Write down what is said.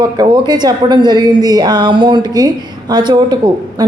Okay చెప్పడం జరిగింది ఆ అమౌంట్కి, ఆ చోటుకు.